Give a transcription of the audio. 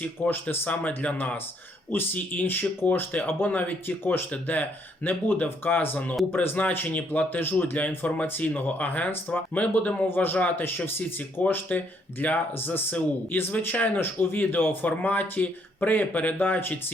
Ці кошти саме для нас. Усі інші кошти, або навіть ті кошти, де не буде вказано у призначенні платежу для інформаційного агентства, ми будемо вважати, що всі ці кошти для ЗСУ. І, звичайно ж, у відеоформаті при передачі.